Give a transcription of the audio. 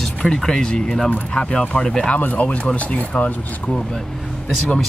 It's pretty crazy, and I'm happy I'm part of it. Alma's always going to SneakerCons, which is cool, but this is gonna be